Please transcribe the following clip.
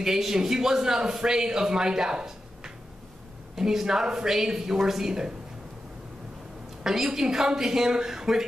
He was not afraid of my doubt. And he's not afraid of yours either. And you can come to him with